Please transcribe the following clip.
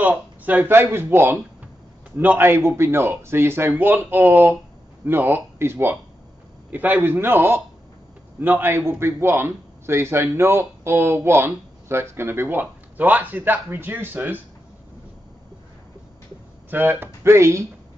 So if A was 1, not A would be 0. So you're saying 1 or 0 is 1. If A was 0, not A would be 1. So you're saying 0 or 1, so it's going to be 1. So actually that reduces to B.